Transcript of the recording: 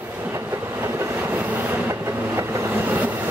(no speech)